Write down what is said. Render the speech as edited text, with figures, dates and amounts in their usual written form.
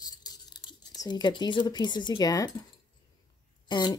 So you get, these are the pieces you get. And